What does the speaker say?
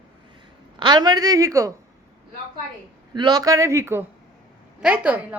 আলমারিতে ভিকো, লকারে ভিকো, তাই তো?